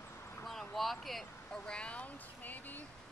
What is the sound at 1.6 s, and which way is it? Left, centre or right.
Speech, centre.